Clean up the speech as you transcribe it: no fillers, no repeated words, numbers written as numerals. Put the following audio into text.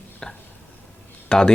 তাদের।